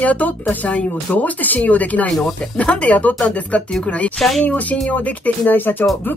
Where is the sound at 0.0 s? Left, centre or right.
Left.